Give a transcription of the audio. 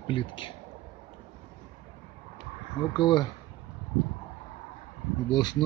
Плитки. Около областного.